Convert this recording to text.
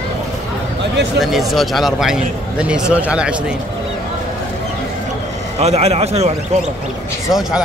ذني الزوج على 40، ذني الزوج على 20. هذا على 10 واحدة كوبرا. زوج على.